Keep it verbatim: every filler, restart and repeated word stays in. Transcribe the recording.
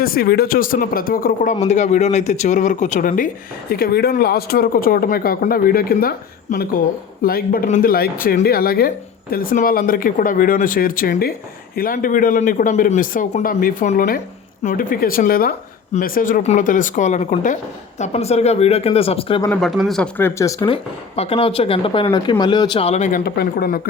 చేసి వీడియో చూస్తున్న ప్రతి ఒక్కరు కూడా ముందుగా వీడియోని అయితే చివరి వరకు చూడండి. ఇక వీడియోని లాస్ట్ వరకు చూడటమే కాకుండా వీడియో కింద మనకు లైక్ బటన్ ఉంది, లైక్ చేయండి. అలాగే తెలిసిన వాళ్ళందరికీ కూడా వీడియోని షేర్ చేయండి. ఇలాంటి వీడియోలన్నీ కూడా మీరు మిస్ అవ్వకుండా మీ ఫోన్లోనే నోటిఫికేషన్ లేదా మెసేజ్ రూపంలో తెలుసుకోవాలనుకుంటే తప్పనిసరిగా వీడియో కింద సబ్స్క్రైబ్ అనే బటన్ ఉంది, సబ్స్క్రైబ్ చేసుకుని పక్కన వచ్చే గంట పైన నొక్కి మళ్ళీ వచ్చే ఆలనే గంట పైన కూడా నొక్కి.